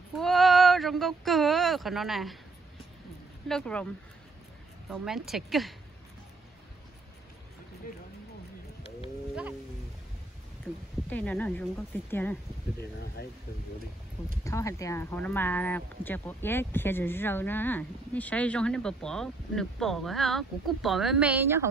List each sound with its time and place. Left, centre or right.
0.1 s a sound: centre
3.4 s speech: centre
11.1 s speech: centre
13.0 s speech: left
14.4 s speech: centre